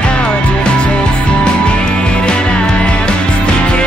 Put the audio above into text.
Hour dictates the need, and I am speaking.